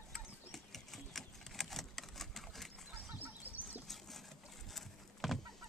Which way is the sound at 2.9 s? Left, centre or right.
Right.